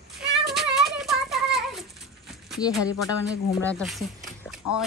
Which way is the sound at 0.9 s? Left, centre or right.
Centre.